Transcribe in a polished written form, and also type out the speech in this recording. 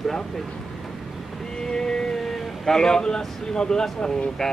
Berapa ya? Di Kalau 13, 15 lah. Oh,